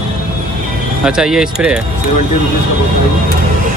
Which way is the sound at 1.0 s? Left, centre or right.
Centre.